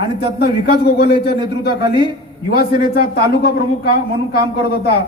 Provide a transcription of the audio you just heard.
आणि त्यातनं विकास गोगोलेच्या नेतृत्वाखाली युवा सेनेचा तालुका प्रमुख म्हणून काम करत होता.